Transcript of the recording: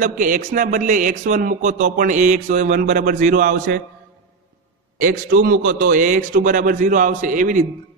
મતલબ કે એક્સના બદલે x1 મૂકો તો પણ એ x1 બરાબર 0 આવશે, x2 મૂકો તો એ x2 બરાબર 0 આવશે. એવી રીતે.